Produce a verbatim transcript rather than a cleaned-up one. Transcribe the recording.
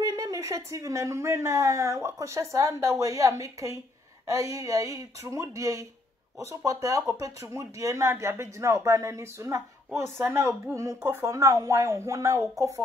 Ne ne hwɛ T V na anumere na wakɔhyɛ saa underwear yi a meka yi, ɛyi ɛyi turumudie yi, wo so pɔtɛ akɔpɛ turumudie na ade abɛgyina ɔbaa n'ani so na wosa na obu mu kɔ fam na ɔnwan wo ho na wokɔ fam.